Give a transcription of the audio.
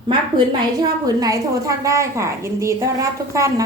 มักผืนไหนชอบผืนไหนโทรทักได้ค่ะ ยินดีต้อนรับทุกท่านนะ